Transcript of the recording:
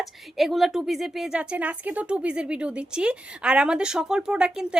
এগুলো টু পিসে পেয়ে যাচ্ছেন। আজকে তো টু পিসের ভিডিও দিচ্ছি। আর আমাদের সকল প্রোডাক্ট কিন্তু।